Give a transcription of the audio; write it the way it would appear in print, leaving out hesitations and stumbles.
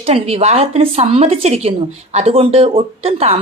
വിവാഹത്തിന് സമ്മതിച്ചിരിക്കുന്നു. അതുകൊണ്ട് ഒട്ടും